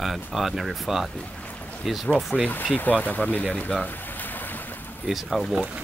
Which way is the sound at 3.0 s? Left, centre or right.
Left.